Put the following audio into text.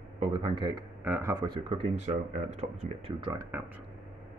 Over the pancake halfway through cooking so the top doesn't get too dried out.